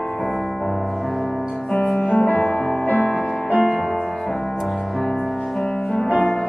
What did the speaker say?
(no speech)